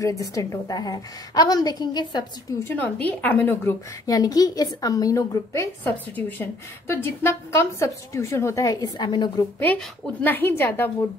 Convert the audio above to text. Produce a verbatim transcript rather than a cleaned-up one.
Resistant होता है। अब हम देखेंगे substitution on the amino group, यानी कि इस अमीनो ग्रुप पे सब्स्टिट्यूशन। तो जितना कम सब्स्टिट्यूशन होता है इस अमीनो ग्रुप पे, उतना ही ज्यादा वो।